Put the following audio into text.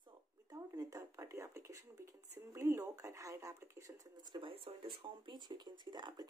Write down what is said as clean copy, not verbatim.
So without any third-party application, we can simply lock and hide applications in this device. So in this home page, you can see the application.